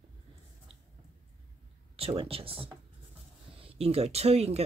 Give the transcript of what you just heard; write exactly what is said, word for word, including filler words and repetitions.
Two inches. You can go two, you can go